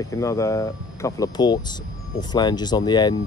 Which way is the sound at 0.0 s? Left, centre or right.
Centre.